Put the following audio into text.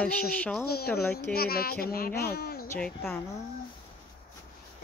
Sov sov rau lawv ces lawv khiav mus nyob hauv tsev tas lawm.